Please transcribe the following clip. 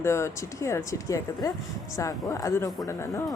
ಚಿಟಿಕೆ 2 ಚಿಟಿಕೆ ಹಾಕಿದ್ರೆ ಸಾಕು. ಅದನ್ನು ಕೂಡ ನಾನು.